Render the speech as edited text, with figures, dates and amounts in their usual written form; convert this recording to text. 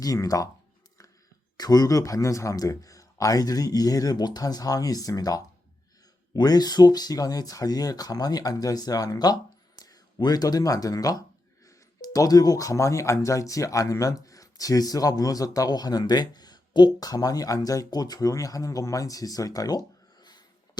입니다. 교육을 받는 사람들, 아이들이 이해를 못한 사항이 있습니다. 왜 수업 시간에 자리에 가만히 앉아 있어야 하는가? 왜 떠들면 안 되는가? 떠들고 가만히 앉아 있지 않으면 질서가 무너졌다고 하는데 꼭 가만히 앉아 있고 조용히 하는 것만이 질서일까요?